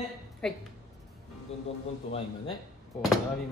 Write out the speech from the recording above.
はい。どんどんどんとワインがね、こう並び。